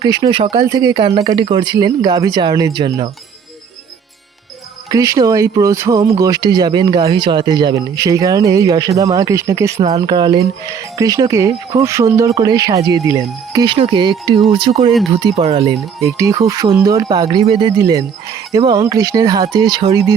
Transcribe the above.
কৃষ্ণ সকাল থেকে কান্নাকাটি করছিলেন গাভী চারণের জন্য। কৃষ্ণ এই প্রথম গোষ্ঠে যাবেন, গাভী চড়াতে যাবেন। সেই কারণে যশোদা মা কৃষ্ণকে স্নান করালেন, কৃষ্ণকে খুব সুন্দর করে সাজিয়ে দিলেন, কৃষ্ণকে একটু উঁচু করে ধুতি পরালেন, একটি খুব সুন্দর পাগড়ি বেঁধে দিলেন এবং কৃষ্ণের হাতে ছড়ি।